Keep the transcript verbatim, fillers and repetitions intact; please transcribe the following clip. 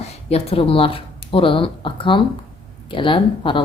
yatırımlar, oradan akan gelen paralar.